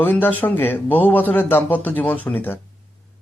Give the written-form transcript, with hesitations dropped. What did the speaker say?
গোবিন্দার সঙ্গে বহু বছরের দাম্পত্য জীবন সুনিতার।